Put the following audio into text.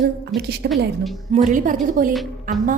അമ്മയ്ക്ക് ഇഷ്ടമല്ലായിരുന്നു. മുരളി പറഞ്ഞതുപോലെ അമ്മ